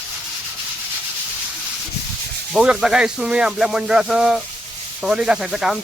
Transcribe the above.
बघू शकता काय तुम्ही, आपल्या मंडळाचं ट्रॉली घासायचं काम.